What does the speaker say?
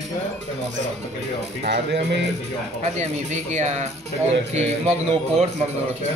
HDMI. HDMI, VGA, ANKI, Magnoport, Magnoport.